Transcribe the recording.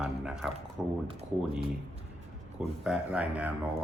นะครับ คู่นี้ คุณแปะรายงานมา